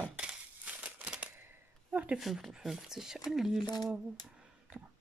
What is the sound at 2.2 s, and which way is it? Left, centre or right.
Speech, centre.